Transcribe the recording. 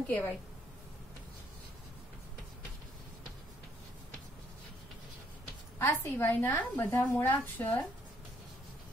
કહેવાય. આ સિવાયના બધા મૂળાક્ષર.